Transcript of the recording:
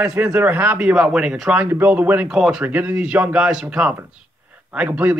Fans that are happy about winning and trying to build a winning culture and getting these young guys some confidence. I completely